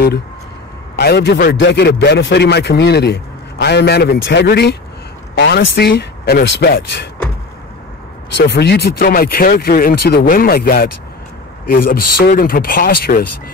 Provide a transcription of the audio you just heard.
Dude. I lived here for a decade of benefiting my community. I am a man of integrity, honesty, and respect. So for you to throw my character into the wind like that is absurd and preposterous.